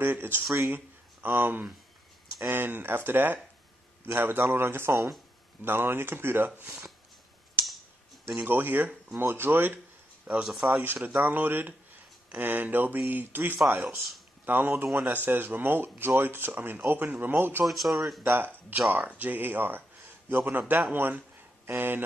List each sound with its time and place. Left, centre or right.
0.0 s speech: right
8.4 s speech: right
10.3 s speech: centre
11.2 s speech: right
13.6 s speech: centre
14.4 s speech: right
17.6 s speech: centre
18.3 s speech: right